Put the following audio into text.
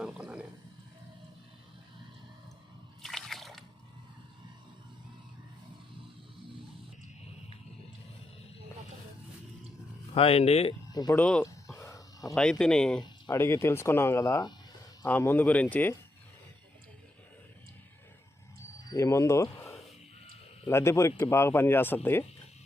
అనుకున్నాను నేను. హాయ్ అండి, ఇప్పుడు రైతుని అడిగి తెలుసుకున్నాం కదా ఆ మందు గురించి. ఈ మందు లద్దె పురుగుకి బాగా పనిచేస్తుంది.